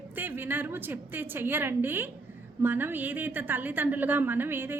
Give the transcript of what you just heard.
చెప్తే వినరు, చెప్తే చెయ్యరండి. మనం ఏదైతే తల్లిదండ్రులుగా మనం ఏదైతే